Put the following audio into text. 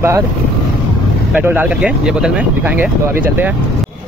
बाद पेट्रोल डाल करके ये बोतल में दिखाएंगे। तो अभी चलते हैं।